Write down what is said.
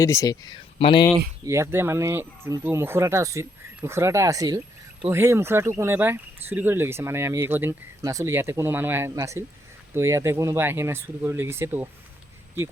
দিছে। মানে ইয়াতে মানে যোনটো মুখৰা এটা আছিল, তো সেই মুখৰাটো কোনোবাই চুৰি কৰি লৈ গৈছে। মানে আমি একদিন নাছিলোঁ, ইয়াতে কোনো মানুহ নাছিল, তো ইয়াতে কোনোবা আহি কিনে চুৰি কৰি লৈ গৈছে। তো কি।